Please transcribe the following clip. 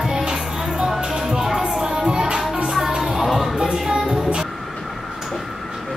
아, 그런 식으로.